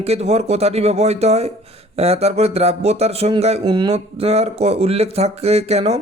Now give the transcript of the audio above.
সংকেত ভর কথাটি ব্যবহৃত হয়। তারপরে দ্রাব্যতার সংজ্ঞায় উন্নতার উল্লেখ থাকে কেন?